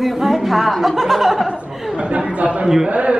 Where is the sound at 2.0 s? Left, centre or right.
Right.